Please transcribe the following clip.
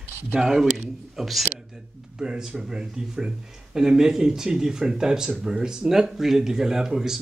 Darwin observed that birds were very different. And I'm making three different types of birds, not really the Galapagos.